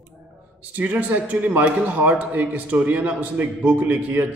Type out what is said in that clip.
Students, actually Michael Hart एक historian है, उसने एक बुक लिखी है।